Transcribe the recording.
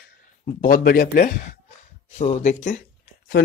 बहुत बढ़िया प्लेयर। सो देखते। सो।